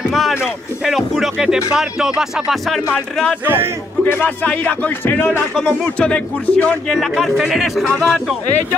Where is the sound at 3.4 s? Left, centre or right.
Right.